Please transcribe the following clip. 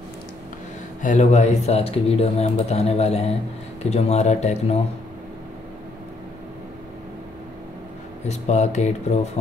Hello guys, आज के video में हम बताने वाले हैं कि जो हमारा Tecno Spark 8 Pro।